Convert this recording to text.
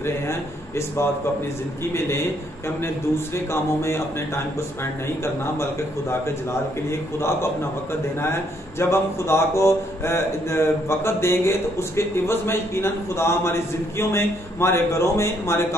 रहे हैं, इस बात को अपनी ज़िंदगी में लें कि हमने दूसरे कामों में अपने टाइम को स्पेंड नहीं करना, बल्कि खुदा के जलाल के लिए खुदा को अपना वक्त देना है। जब हम खुदा को वक्त देंगे तो उसके एवज़ में यकीनन खुदा हमारी ज़िंदगियों में, हमारे घरों में, हमारे।